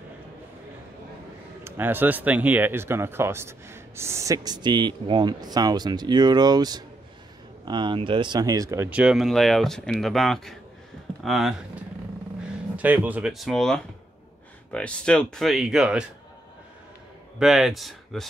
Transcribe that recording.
So this thing here is going to cost 61,000 euros. And this one here's got a German layout in the back. Table's a bit smaller, but it's still pretty good. Beds the